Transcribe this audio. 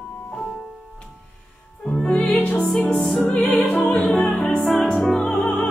Rachel sings sweet, oh yes, at night.